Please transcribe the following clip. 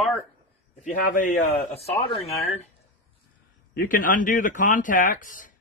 If you have a soldering iron, you can undo the contacts.